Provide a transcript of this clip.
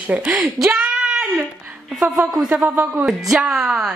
ג'אן! איפה הפוקוס? איפה הפוקוס? ג'אן!